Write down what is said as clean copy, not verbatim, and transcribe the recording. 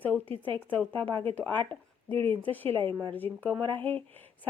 चौथीचा एक चौथा भाग येतो 8, 1.5 इंच शिलाई मार्जिन. कमर आहे.